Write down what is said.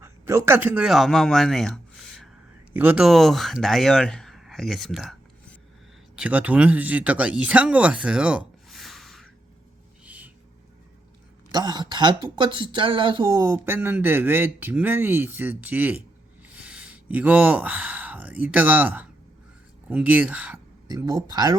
똑같은 거에 어마어마하네요. 이것도 나열하겠습니다. 제가 돈을 쓰다가 이상한 거 봤어요. 다 똑같이 잘라서 뺐는데 왜 뒷면이 있을지. 이거 이따가 공개 뭐 바로.